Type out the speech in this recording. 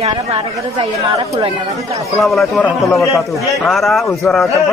Assalamu alaikum warahmatullahi wabarakatuhu. Añára Unsipara kemfor